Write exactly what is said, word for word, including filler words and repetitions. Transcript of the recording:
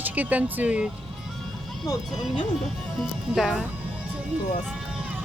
Танцюють. Ну, це олененок, да? Да. Клас.